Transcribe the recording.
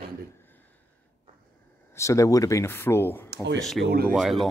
So there would have been a floor, obviously, all the way along.